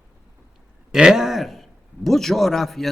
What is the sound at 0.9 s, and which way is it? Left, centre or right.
A man's voice, centre.